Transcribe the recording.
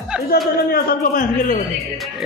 इधर तो नहीं, सबको पास।